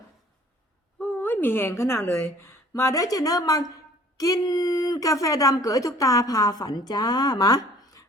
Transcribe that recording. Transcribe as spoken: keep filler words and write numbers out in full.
โอ้ยมีแหงขนาดเลย มาเด้อเจเนอร์มากินกาแฟดำเกยทุกตาพาฝันจ้ามา